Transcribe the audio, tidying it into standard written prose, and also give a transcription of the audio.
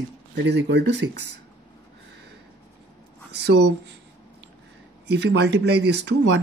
That is equal to 6. So if you multiply these two, 1